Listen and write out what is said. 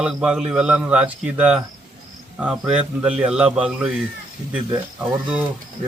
ನಾಲ್ಕು ಬಾಗಿಲು ಇವೆಲ್ಲನೂ ರಾಜಕೀಯದ ಪ್ರಯತ್ನದಲ್ಲಿ ಎಲ್ಲ ಬಾಗಿಲು ಇದ್ದಿದ್ದೆ ಅವ್ರದ್ದು.